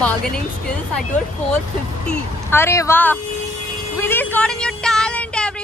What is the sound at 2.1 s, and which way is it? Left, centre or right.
Speech, centre.